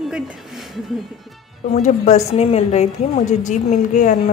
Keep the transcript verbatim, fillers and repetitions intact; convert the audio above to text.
Good. तो मुझे बस नहीं मिल रही थी, मुझे जीप मिल गई एंड मैं।